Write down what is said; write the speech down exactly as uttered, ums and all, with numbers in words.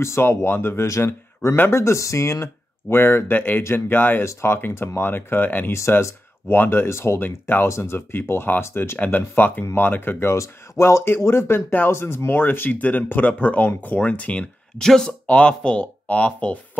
Saw WandaVision remembered the scene where the agent guy is talking to Monica and he says Wanda is holding thousands of people hostage, and then fucking Monica goes, well, it would have been thousands more if she didn't put up her own quarantine. Just awful, awful.